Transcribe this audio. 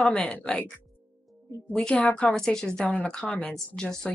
Comment, like, we can have conversations down in the comments, just so